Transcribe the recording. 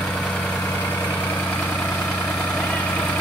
(no speech)